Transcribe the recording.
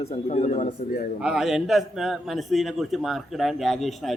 സങ്കുചിത മനസ്ഥിതി ആയതുകൊണ്ട്. എന്റെ മനസ്സിനെ കുറിച്ച് മാർക്കിടാൻ രാകേഷിനായിരുന്നു.